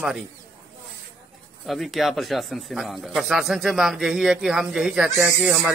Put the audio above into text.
हमारी। अभी क्या प्रशासन से मांग है? प्रशासन से मांग यही है कि हम यही चाहते हैं कि हमारी।